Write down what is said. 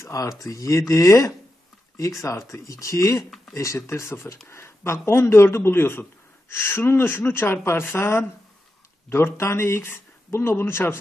Artı 7 x artı 2 eşittir 0. Bak 14'ü buluyorsun. Şununla şunu çarparsan 4 tane x. Bununla bunu çarparsan.